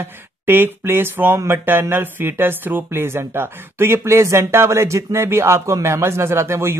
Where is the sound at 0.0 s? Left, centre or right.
Right.